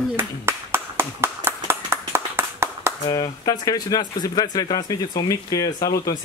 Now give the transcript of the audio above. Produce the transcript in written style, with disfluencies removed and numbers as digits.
Dați că aveți și dumneavoastră posibilitatea să le transmiteți un mic salut, un